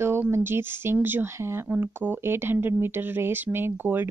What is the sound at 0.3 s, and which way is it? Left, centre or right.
Speech, right.